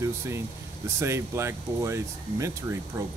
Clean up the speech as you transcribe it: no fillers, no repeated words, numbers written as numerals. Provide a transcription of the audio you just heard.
Introducing the Save Black Boys Mentoring Program.